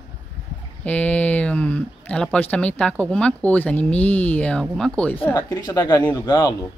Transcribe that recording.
Ela pode também estar com alguma coisa, anemia, alguma coisa. A crista da galinha do galo.